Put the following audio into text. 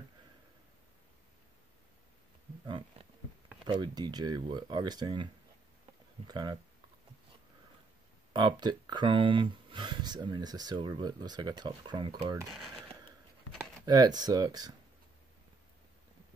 Oh, probably DJ, what, Augustine? Some kind of optic chrome. I mean, it's a silver, but it looks like a Topps chrome card. That sucks.